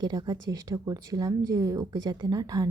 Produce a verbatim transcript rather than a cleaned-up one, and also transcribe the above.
রাখার চেষ্টা করছিলাম যে ওকে যাতে না ঠান্ডা।